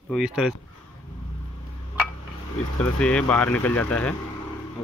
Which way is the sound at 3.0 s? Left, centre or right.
Centre.